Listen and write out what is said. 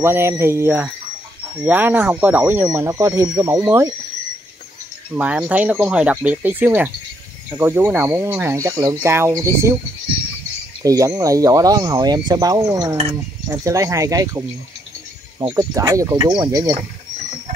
Bên em thì giá nó không có đổi nhưng mà nó có thêm cái mẫu mới mà em thấy nó cũng hơi đặc biệt tí xíu nha. Cô chú nào muốn hàng chất lượng cao tí xíu thì vẫn lại vỏ đó, hồi em sẽ báo, em sẽ lấy hai cái cùng một kích cỡ cho cô chú mình dễ nhìn.